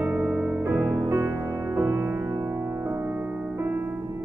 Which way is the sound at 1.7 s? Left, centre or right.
Right.